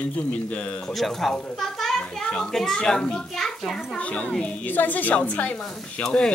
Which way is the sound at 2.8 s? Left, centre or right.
Left.